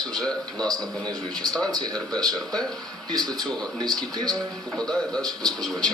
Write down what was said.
Вже у нас на понижуючій станції ГРП, ШРП. Після цього низький тиск попадає далі до споживача.